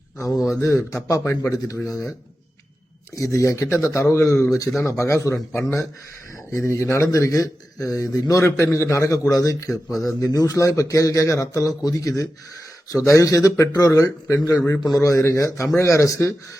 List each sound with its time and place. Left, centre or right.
0.2 s a man's voice: left
3.2 s a man's voice: left
6.5 s a man's voice: left
9.9 s speech: centre
10.2 s a man's voice: left